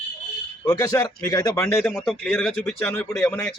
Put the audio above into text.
Okay sir, మీకైతే బండి అయితే మొత్తం క్లియర్గా చూపించాను. ఇప్పుడు యమునా.